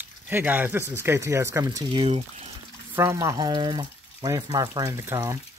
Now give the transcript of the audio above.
Hey guys, this is KTS coming to you from my home, waiting for my friend to come.